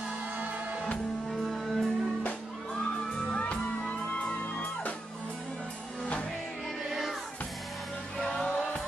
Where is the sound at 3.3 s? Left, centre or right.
Left.